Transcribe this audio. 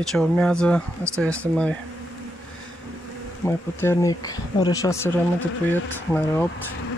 Ce urmează, asta este mai puternic, are 6 rame de puiet, mai are 8.